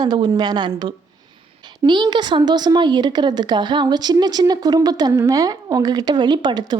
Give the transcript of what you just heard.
அந்த உண்மையான அன்பு. நீங்கள் சந்தோஷமாக இருக்கிறதுக்காக அவங்க சின்ன சின்ன குறும்புத்தன்மை உங்ககிட்ட வெளிப்படுத்து.